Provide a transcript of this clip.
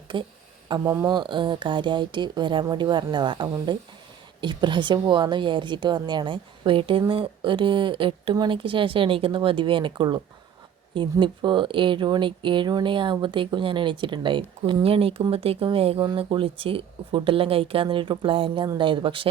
അമ്മമ്മ കാര്യമായിട്ട് വരാൻ വേണ്ടി പറഞ്ഞതാണ്. അതുകൊണ്ട് ഇപ്രാവശ്യം പോകാമെന്ന് വിചാരിച്ചിട്ട് വന്നതാണ്. വീട്ടിൽ നിന്ന് ഒരു 8 മണിക്ക് ശേഷം എണീക്കുന്ന പതിവേ എനിക്കുള്ളൂ. ഇന്നിപ്പോൾ 7 മണി ആകുമ്പോഴത്തേക്കും ഞാൻ എണീച്ചിട്ടുണ്ടായി. കുഞ്ഞെണീക്കുമ്പോഴത്തേക്കും വേഗം ഒന്ന് കുളിച്ച് ഫുഡെല്ലാം കഴിക്കാമെന്നുള്ളൊരു പ്ലാനിലാണ് ഉണ്ടായത്. പക്ഷേ.